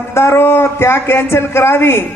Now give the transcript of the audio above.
મતદારો ત્યાં કેન્સલ કરાવી.